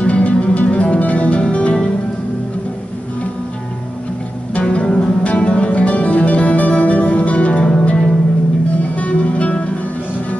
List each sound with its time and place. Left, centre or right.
0.0 s music: left
4.6 s music: left